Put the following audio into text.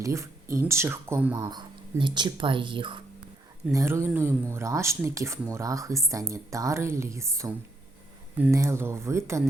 Інших комах. Не чіпай їх. Не руйнуй мурашників, мурахи санітари лісу. Не лови та не